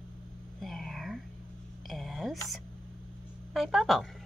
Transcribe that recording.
There is my bubble.